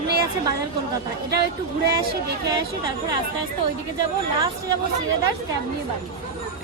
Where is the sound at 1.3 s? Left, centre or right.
Right.